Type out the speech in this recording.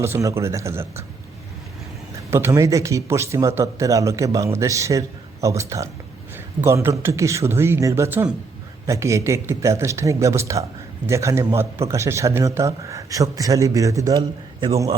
আলোচনা করে দেখা যাক। প্রথমেই দেখি পশ্চিমা তত্ত্বের আলোকে বাংলাদেশের অবস্থান। গণতন্ত্র কি শুধুই নির্বাচন, নাকি এটি একটি প্রাতিষ্ঠানিক ব্যবস্থা যেখানে মত প্রকাশের স্বাধীনতা, শক্তিশালী বিরোধী দল এবং